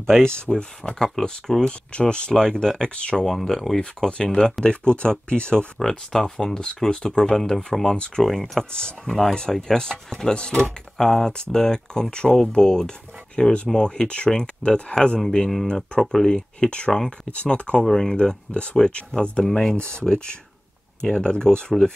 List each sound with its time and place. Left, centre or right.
0.0 s speech: centre
2.8 s speech: left
3.3 s speech: centre; by 5.7 s left
5.8 s speech: centre
9.3 s speech: centre
11.0 s speech: centre
15.1 s speech: centre
16.0 s speech: centre; by 17.7 s left
17.7 s speech: centre
18.5 s speech: left
21.0 s speech: left